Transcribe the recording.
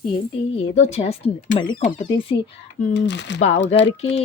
ఏంటి ఏదో చేస్తుంది మళ్ళీ కొంపతీసి బావగారికి.